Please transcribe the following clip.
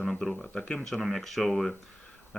Друга. Таким чином, якщо ви